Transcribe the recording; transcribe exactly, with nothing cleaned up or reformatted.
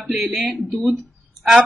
ले लें दूध। आप।